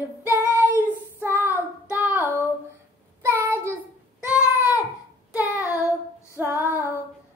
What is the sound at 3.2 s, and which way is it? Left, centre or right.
Child singing, right.